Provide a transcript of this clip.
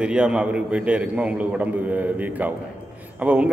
தெரியாமல் அவருக்கு போயிட்டே இருக்கும்போது உங்களுக்கு உடம்பு வீக் ஆகும். அப்போ உங்கள்